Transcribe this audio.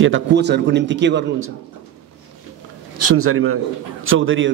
यता कोचहरूको निम्ति के गर्नुहुन्छ? सुनसरीमा चौधरीहरू।